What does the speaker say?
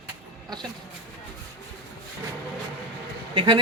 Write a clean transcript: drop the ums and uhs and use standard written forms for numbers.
আসেন। এখানে।